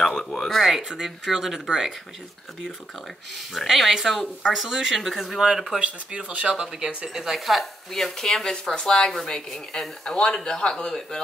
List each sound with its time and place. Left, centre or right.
0.0 s speech: centre
3.5 s speech: centre
5.8 s speech: right
7.2 s speech: centre